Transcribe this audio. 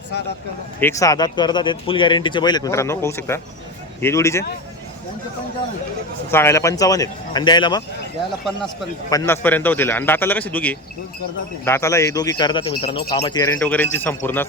एक सहा दात करतात आहेत, फुल गॅरंटीचे बैल आहेत मित्रांनो, पाहू शकता. हे जोडीचे सांगायला 55 आहेत आणि द्यायला मग? द्यायला 50 पर्यंत. 50 पर्यंत होतील. आणि दाताला कशी दोघी? दोन करतात. दाताला हे दोघी करतात मित्रांनो. कामाची गॅरंटी वगैरे यांची संपूर्ण.